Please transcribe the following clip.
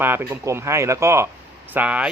มาเป็นกลมๆให้ แล้วก็สาย